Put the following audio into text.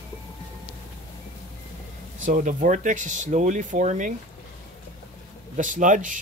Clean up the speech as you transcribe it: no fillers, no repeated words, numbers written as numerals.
So the vortex is slowly forming. The sludge